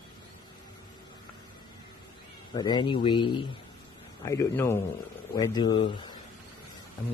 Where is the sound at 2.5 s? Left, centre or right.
Centre.